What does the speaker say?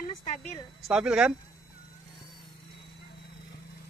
Stabil. Stabil kan?